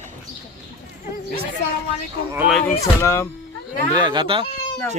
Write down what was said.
Assalamualaikum. Waalaikumsalam. Andrea, gata?